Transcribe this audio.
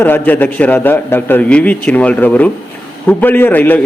ರಾಜ್ಯಾಧ್ಯಕ್ಷರಾದ doctor ವಿವಿ ಚಿನ್ವಾಲ್ರವರು ಹುಬ್ಬಳ್ಳಿಯ railway.